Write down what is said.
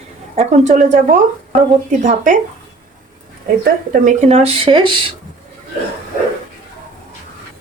এখন চলে যাব পরবর্তী ধাপে। এই তো এটা মেখে নেওয়া শেষ।